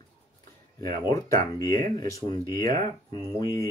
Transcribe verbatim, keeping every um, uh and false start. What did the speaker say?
En el amor también es un día muy